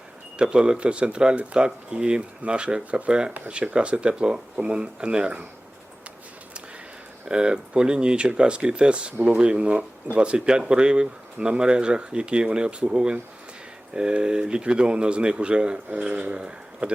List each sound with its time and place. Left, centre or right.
0.3 s speech: centre
7.3 s speech: centre